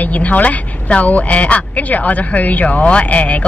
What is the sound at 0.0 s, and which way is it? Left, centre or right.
A woman's voice, left.